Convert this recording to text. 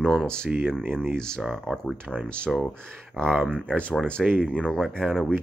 Normalcy in these awkward times. So I just want to say, you know what, Hannah, we